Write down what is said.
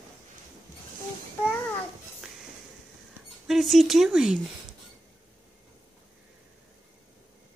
What is he doing?